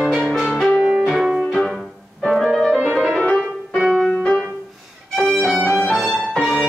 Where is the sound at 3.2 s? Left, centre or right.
Centre.